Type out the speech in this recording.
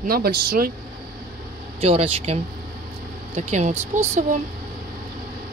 На большой терочке. Таким вот способом.